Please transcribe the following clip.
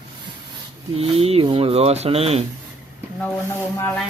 ઈ હું રોશની. નવો નવો માલ.